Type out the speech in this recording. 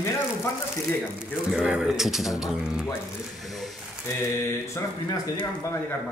Primeras bufandas que llegan, que creo que son las Mira, mira, mira. Chu, chu, chu, chu. Guay, de hecho, pero son las primeras que llegan, van a llegar.